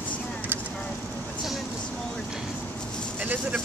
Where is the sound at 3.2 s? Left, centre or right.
Right.